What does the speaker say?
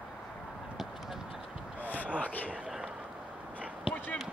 Fucking hell.